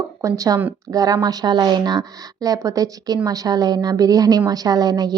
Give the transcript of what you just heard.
కొంచెం గరం మసాలా అయినా లేకపోతే చికెన్ మసాలా అయినా బిర్యానీ మసాలా అయినా.